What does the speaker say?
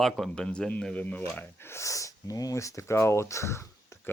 Бензин не вимиває. Ну, ось така от. Така.